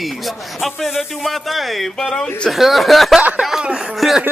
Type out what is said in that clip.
I'm finna do my thing, but I'm.